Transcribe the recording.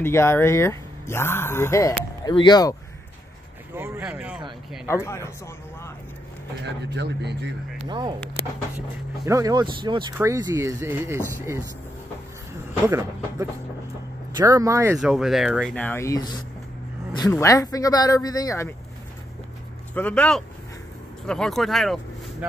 Guy right here. Yeah. Yeah. Here we go. I can't have any cotton candy. Title's on the line. Can't have your jelly beans either. No. You know what's crazy is look at him. Look, Jeremiah's over there right now. He's laughing about everything. I mean, it's for the belt. It's for the hardcore title.